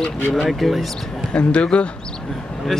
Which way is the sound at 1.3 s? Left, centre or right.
Left.